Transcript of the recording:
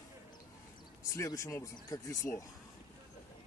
Следующим образом, как весло.